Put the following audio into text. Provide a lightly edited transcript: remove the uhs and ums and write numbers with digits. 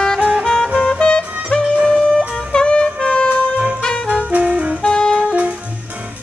(no speech)